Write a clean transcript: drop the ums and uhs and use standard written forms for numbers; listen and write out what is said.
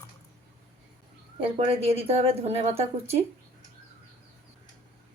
এরপরে দিয়ে দিতে হবে ধনে পাতা কুচি।